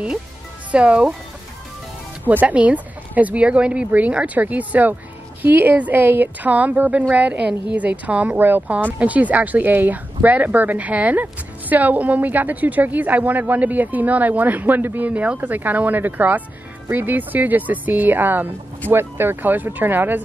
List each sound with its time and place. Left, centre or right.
0.7 s speech: centre
2.4 s speech: centre